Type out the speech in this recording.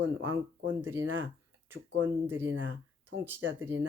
왕권들이나 주권들이나 통치자들이나.